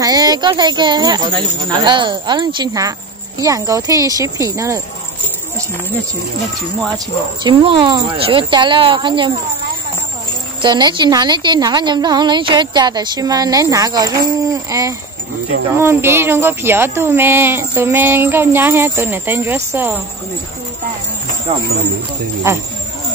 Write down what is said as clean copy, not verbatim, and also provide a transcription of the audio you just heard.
Hãy có thể cái ở lên trên hả? Dạng cầu thi ship phí nó được. Chỉ mua chỉ cha là khán nhầm. Giờ này chỉ hả này trên hả khán nhầm nó không lấy cho cha tại sao mà lấy hả có trong muốn bị trong có phía tụi mẹ có nhà hết tụi này tên rất sợ.